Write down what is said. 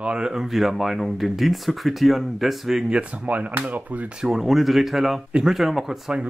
Gerade irgendwie der Meinung, den Dienst zu quittieren, deswegen jetzt nochmal in anderer Position ohne Drehteller. Ich möchte euch nochmal kurz zeigen, wie